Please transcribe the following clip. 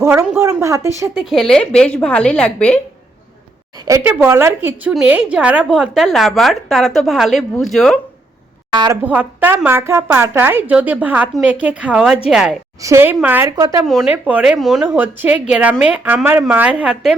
গরম গরম ভাতের সাথে খেলে বেশ ভালোই লাগবে। এটা বলার কিছু নেই, যারা ভর্তা লাভার তারা তো ভালোই বুঝো। আর ভর্তা মাখা পাটায় যদি ভাত মেখে খাওয়া যায়, সেই মায়ের কথা মনে পড়ে, মনে হচ্ছে গ্রামে আমার মায়ের হাতে।